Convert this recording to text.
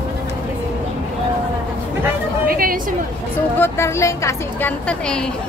May kayo Sugot, darling, kasi gantan eh.